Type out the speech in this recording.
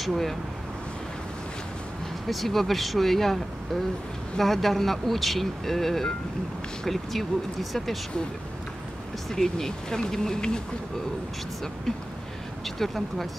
Большое. Спасибо большое. Я благодарна очень коллективу 10-й школы средней, там, где мой внук учится в четвертом классе.